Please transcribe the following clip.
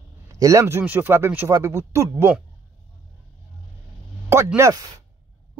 E lè m di w misye frape, misye frape pou tout bon. Kòd 9.